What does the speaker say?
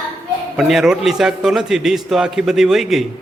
પણ ત્યાં રોટલી શાક તો નથી, ડીશ તો આખી બધી વહી ગઈ.